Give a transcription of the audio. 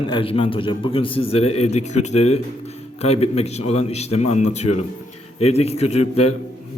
Ercüment Hoca. Bugün sizlere evdeki kötüleri kaybetmek için olan işlemi anlatıyorum. Evdeki kötülükler.